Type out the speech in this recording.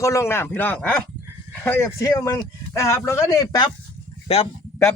ก็ลงน้ำพี่น้องเอ้า FC มึงนะครับ แล้วก็นี่แป๊บ แป๊บแป๊บ